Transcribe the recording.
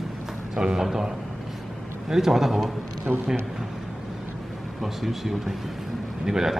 就好多啦。呢隻畫得好啊，真係 OK 啊，落少少最呢個就。